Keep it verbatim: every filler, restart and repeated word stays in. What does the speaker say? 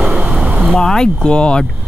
My god.